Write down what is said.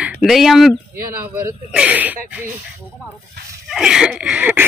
दे हम।